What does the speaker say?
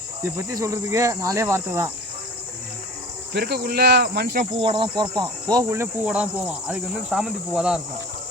இதை பற்றி சொல்கிறதுக்கு நாலே வார்த்தை தான். பிறக்கக்குள்ள மனுஷன் பூவோட தான் பிறப்பான், போகக்குள்ளே பூவோட தான் போவான். அதுக்கு வந்து சாமந்தி பூவாக தான் இருக்கும்.